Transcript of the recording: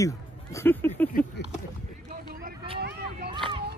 You.